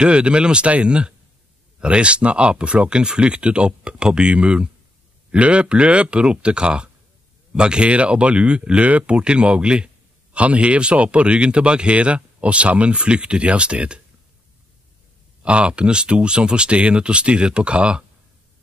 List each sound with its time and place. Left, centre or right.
0.0 s speech: right
15.4 s speech: right